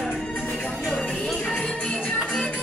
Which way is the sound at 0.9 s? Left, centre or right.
Centre.